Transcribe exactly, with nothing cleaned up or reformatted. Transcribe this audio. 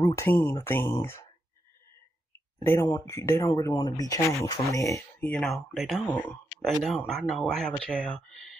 Routine of things. They don't want, they don't really want to be changed from that, you know. They don't. They don't. I know I have a child.